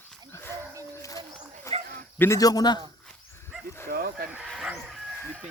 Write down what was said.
Binidyoan ko na. Dito, kan.